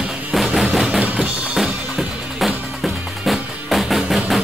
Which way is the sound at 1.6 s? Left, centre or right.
Centre.